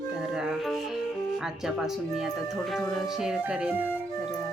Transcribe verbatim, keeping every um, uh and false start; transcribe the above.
तर आजच्यापासून मी आता थोडं थोडं शेअर करेन. तर.